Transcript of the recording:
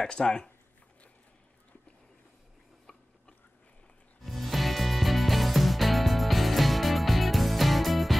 Next time.